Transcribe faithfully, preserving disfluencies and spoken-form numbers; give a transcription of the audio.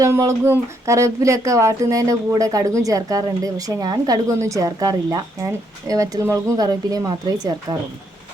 മുളകും കറിവേപ്പിലൊക്കെ വാട്ടുന്നതിന്റെ കൂടെ കടുകും ചേർക്കാറുണ്ട്. പക്ഷേ ഞാൻ കടുകൊന്നും ചേർക്കാറില്ല. ഞാൻ വറ്റൽമുളകും കറിവേപ്പിലയും മാത്രമേ ചേർക്കാറുള്ളൂ.